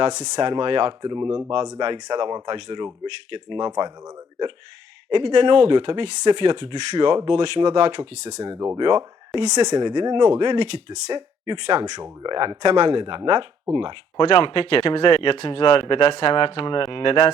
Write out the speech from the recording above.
Bedelsiz sermaye arttırımının bazı vergisel avantajları oluyor. Şirket bundan faydalanabilir. Bir de ne oluyor tabii? Hisse fiyatı düşüyor. Dolaşımda daha çok hisse senedi oluyor. Hisse senedinin ne oluyor? Likiditesi yükselmiş oluyor. Yani temel nedenler bunlar. Hocam peki ülkemizde yatırımcılar bedel sermaye artırımını neden